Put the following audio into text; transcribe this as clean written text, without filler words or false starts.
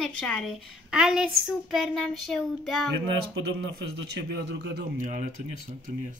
Czary, ale super nam się udało. Jedna jest podobna fest do ciebie, a druga do mnie, ale to nie jest.